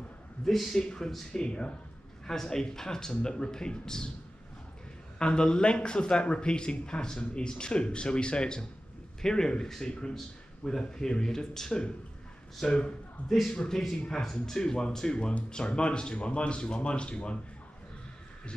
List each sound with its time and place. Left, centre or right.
0.5 s speech: centre
0.8 s a man's voice: centre
2.2 s speech: centre
5.2 s a man's voice: left